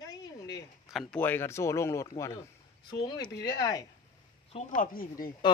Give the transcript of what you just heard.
ใหญ่เด้ คันป่วยคันโซ่ลงรถงัวนั่น สูงนี่พี่ได้อ้าย สูงพอพี่พี่เด้